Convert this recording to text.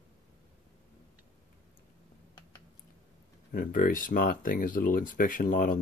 And a very smart thing is the little inspection light on